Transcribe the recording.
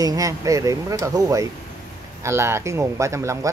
Ha, đây là điểm rất là thú vị là cái nguồn 315W.